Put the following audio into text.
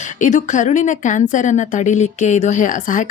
ಇದು ಕರುಳಿನ ಕ್ಯಾನ್ಸರನ್ನು ತಡಿಲಿಕ್ಕೆ ಇದು ಸಹಾಯಕ.